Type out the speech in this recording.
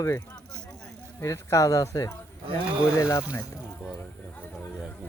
হবে, এটার কাজ আছে, এখন বলে লাভ নাই তো।